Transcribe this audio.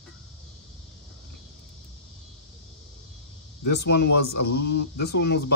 This one was about